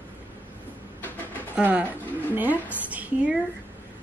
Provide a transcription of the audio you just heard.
Next here,